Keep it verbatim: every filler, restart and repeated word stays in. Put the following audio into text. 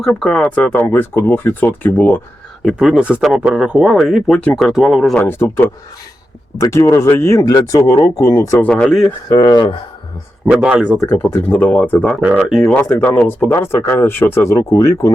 Похибка, це там близько двох відсотків було. Відповідно, система перерахувала і потім картувала врожайність. Тобто такі врожаї для цього року, ну, це взагалі е, медалі за таке потрібно давати. Да? Е, і власник даного господарства каже, що це з року в рік.